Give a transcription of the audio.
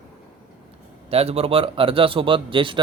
त्याचबरोबर अर्जासोबत ज्येष्ठ.